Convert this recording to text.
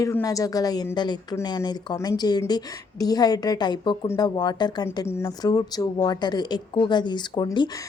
మీరున్న జగ్గల ఎండలు ఎట్లున్నాయి అనేది కామెంట్ చేయండి. డీహైడ్రేట్ అయిపోకుండా వాటర్ కంటెంట్ ఉన్న ఫ్రూట్స్, వాటర్ ఎక్కువగా తీసుకోండి.